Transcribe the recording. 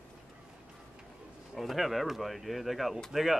Oh, they have everybody, dude. They got.